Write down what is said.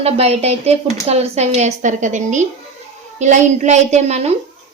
బయట అయితే food colours అవి వేస్తారు కదండి. ఇలా ఇంట్లో అయితే మనం